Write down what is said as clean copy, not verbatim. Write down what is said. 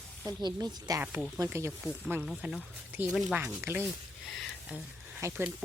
เพิ่นเห็นแม่จิตาปลูกเพิ่นก็อยากปลูกมั่งเนาะค่ะเนาะที่มันว่างก็เลย ให้เพิ่น